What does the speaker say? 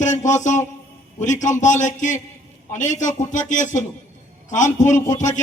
కోసం ఉరికంబాలెక్కి అనేక కుట్ర కేసులు, కాన్పూర్ కుట్ర.